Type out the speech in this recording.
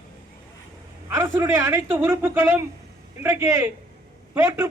அரசுடைய அனைத்து உறுப்புகளும் இன்றைக்கு தோற்று.